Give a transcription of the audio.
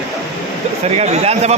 Sir, ಈಗ ವಿಧಾನಸಭಾ.